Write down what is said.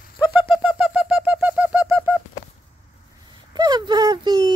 Good puppy.